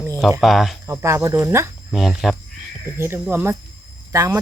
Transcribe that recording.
เข้าป่า เข้าป่าบ่โดนเนาะ แม่นครับ เป็นเห็ดรวมๆ มาต่างมา